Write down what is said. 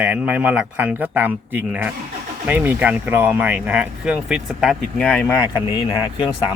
นไมล์มาหลักพันก็ตามจริงนะฮะ ไม่มีการกรอไมล์นะฮะ เครื่องฟิตสตาร์ทติดง่ายมากคันนี้นะฮะ เครื่อง